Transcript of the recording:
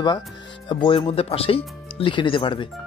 বা বইয়ের মধ্যে পাশেই লিখে নিতে পারবে।